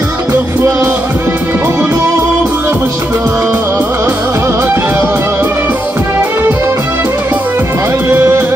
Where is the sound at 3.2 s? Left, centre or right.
Right.